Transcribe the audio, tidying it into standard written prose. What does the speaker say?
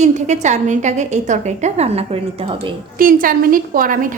3 থেকে 4 মিনিট আগে এই তরকারিটা রান্না করে নিতে হবে। 3-4 মিনিট পর আমি